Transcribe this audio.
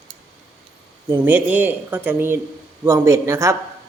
1 เมตรนี้ก็จะมีรวงเบ็ดนะครับ